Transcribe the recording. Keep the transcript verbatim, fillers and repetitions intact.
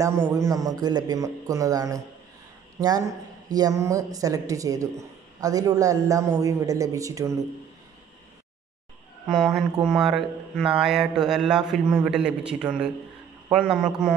മൂവിയും നമുക്ക് ലഭ്യമാക്കുന്നതാണ്. ഞാൻ M select ചെയ്തു. അതിലുള്ള എല്ലാ മൂവിയും ഇവിടെ ലഭിച്ചിട്ടുണ്ട്. മോഹൻകുമാർ, നായാട്ട് എല്ലാ ഫിലിമും ഇവിടെ ലഭിച്ചിട്ടുണ്ട്. അപ്പോൾ നമ്മൾക്ക്.